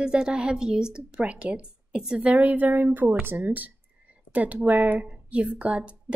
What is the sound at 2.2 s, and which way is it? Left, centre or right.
Speech, right.